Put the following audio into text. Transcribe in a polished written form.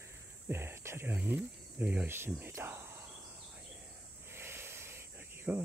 예, 차량이 놓여 있습니다. 여기가.